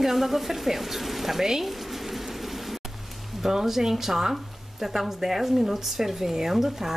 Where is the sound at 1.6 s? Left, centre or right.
Centre.